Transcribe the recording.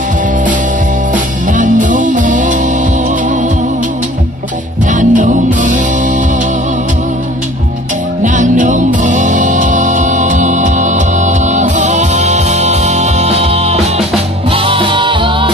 Not no more. Not no more. Not no more.